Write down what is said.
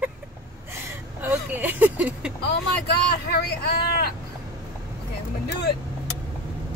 Okay. Oh my God, hurry up. Okay, I'm gonna do it.